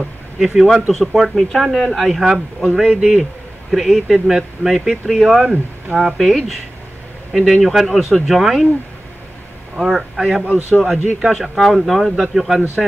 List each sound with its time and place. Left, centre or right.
0.4 s a man's voice: centre
5.4 s speech: right
6.1 s speech: centre
7.6 s speech: centre
9.8 s a man's voice: centre